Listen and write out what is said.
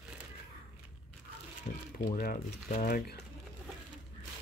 Let's pull it out of this bag.